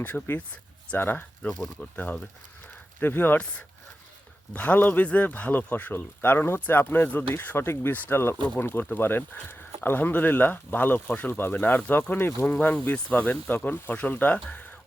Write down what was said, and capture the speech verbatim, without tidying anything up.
তিনশো পিস চারা রোপণ করতে হবে। তো ভিউয়ার্স, ভালো বীজে ভালো ফসল। কারণ হচ্ছে আপনি যদি সঠিক বীজটা রোপণ করতে পারেন, আলহামদুলিল্লাহ ভালো ফসল পাবেন। আর যখনই ভুংভাং বীজ পাবেন তখন ফসলটা